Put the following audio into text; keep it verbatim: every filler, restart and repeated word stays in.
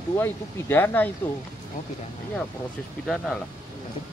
Dua itu pidana itu. Oh, pidana. Iya, proses pidana lah.